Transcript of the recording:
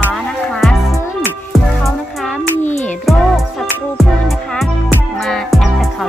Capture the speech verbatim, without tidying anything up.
นะคะ ซึ่งเขานะคะมีโรคศัตรูพืชนะคะ มา attack เขา